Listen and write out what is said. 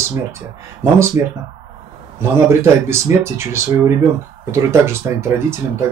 Бессмертие. Мама смертна, но она обретает бессмертие через своего ребенка, который также станет родителем,